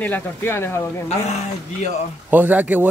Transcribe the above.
Ni las tortillas han dejado bien, mira. Ay, Dios. O sea que vos